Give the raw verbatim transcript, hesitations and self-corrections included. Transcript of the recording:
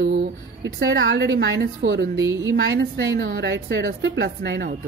ఇటు side already minus four ఉంది. ఈ minus nine right side వస్తే ప్లస్ నైన్ అవుతుంది.